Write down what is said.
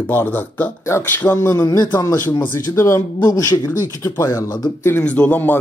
bardakta. Akışkanlığının net anlaşılması için de ben bu şekilde iki tüp ayarladım. Elimizde olan